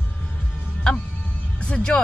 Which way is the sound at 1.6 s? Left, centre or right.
Left.